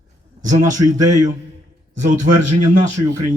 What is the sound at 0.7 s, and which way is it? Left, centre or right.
Speech, right.